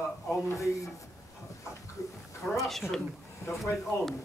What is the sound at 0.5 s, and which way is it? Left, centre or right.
Speech, left.